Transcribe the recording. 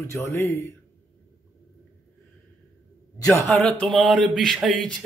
জলে, যাহারা তোমার বিষাইছে।